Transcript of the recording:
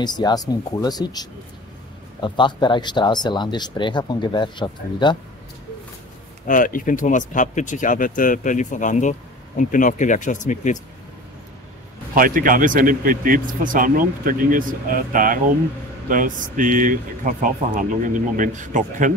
Ist Jasmin Kulasic, Fachbereich Straße, Landessprecher von Gewerkschaft Vida. Ich bin Thomas Papitsch, ich arbeite bei Lieferando und bin auch Gewerkschaftsmitglied. Heute gab es eine Betriebsversammlung, da ging es darum, dass die KV-Verhandlungen im Moment stocken.